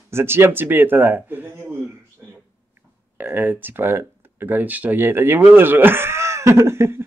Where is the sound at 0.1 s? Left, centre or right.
Right.